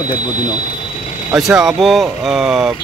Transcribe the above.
Dead body no. Acha, abo.